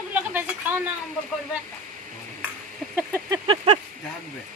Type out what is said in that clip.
লোকে বেশি খাও না, অম্বল করবে। জাগবে।